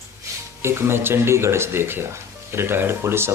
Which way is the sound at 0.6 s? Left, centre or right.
Right.